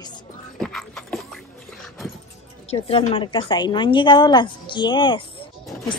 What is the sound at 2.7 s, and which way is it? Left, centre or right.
A woman's voice, centre.